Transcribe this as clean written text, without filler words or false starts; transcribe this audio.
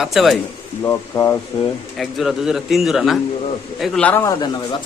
আচ্ছা ভাই, লক্ষা আছে। এক জোড়া, দু জোড়া, তিন জোড়া না? তিন জোড়া আছে। একটু লারা মারা দেন না ভাই। বাচ্চা।